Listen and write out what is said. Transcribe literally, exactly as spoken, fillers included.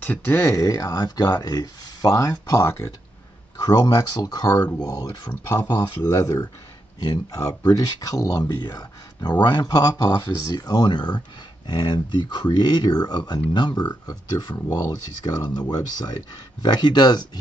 Today I've got a five-pocket Chromexcel card wallet from Popoff Leather in uh, British Columbia. Now Ryan Popoff is the owner and the creator of a number of different wallets he's got on the website. In fact, he does.